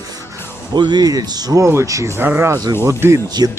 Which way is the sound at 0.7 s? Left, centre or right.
Right.